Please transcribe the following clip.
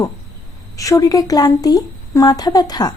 শরীরে ক্লান্তি, মাথা ব্যথা।